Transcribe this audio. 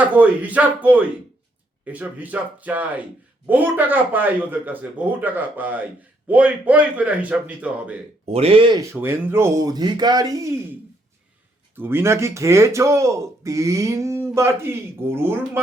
কই, হিসাব কই? এসব হিসাব চাই। বহু টাকা পাই ওদের কাছে, বহু টাকা পাই। পই পই করে হিসাব নিতে হবে। ওরে শুভেন্দু অধিকারী, তুমি নাকি খেয়েছো 3 বাটি গরুর।